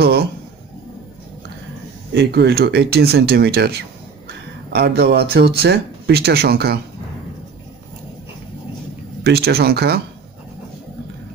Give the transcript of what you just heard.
Equal to 18 centimetre. আর দেওয়া আছে হচ্ছে পৃষ্ঠা সংখ্যা।